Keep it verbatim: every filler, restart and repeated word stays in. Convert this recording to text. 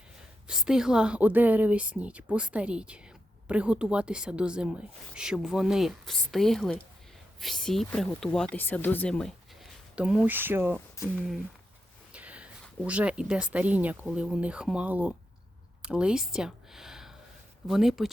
Встигла одеревесніть, постаріть, приготуватися до зими, щоб вони встигли всі приготуватися до зими. Тому що м, уже іде старіння, коли у них мало листя, вони.